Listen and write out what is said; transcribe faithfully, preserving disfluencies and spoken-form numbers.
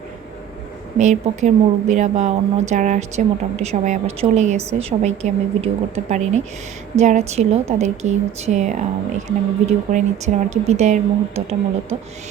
মেয়ের পক্ষের মুরব্বীরা বা অন্য যারা আসছে মোটামুটি সবাই আবার চলে গেছে, সবাইকে আমি ভিডিও করতে পারিনি। যারা ছিল তাদেরকেই হচ্ছে এখানে আমি ভিডিও করে নিচ্ছিলাম আর কি, বিদায়ের মুহূর্তটা মূলত।